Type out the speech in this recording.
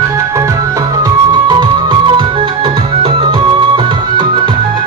(no speech)